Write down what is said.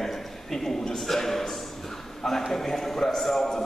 People will just stay with us. And I think we have to put ourselves in